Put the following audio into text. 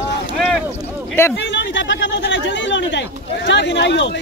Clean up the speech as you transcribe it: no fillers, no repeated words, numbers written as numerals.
ذلیل ہونی چاہیے، پکا موتر ذلیل ہونی چاہیے۔ چا گھن آئیو۔